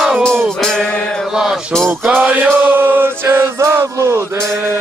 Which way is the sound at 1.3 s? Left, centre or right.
Centre.